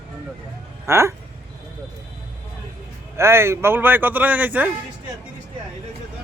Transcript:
হ্যাঁ, এই বাবুল ভাই কত টাকা খাইছে?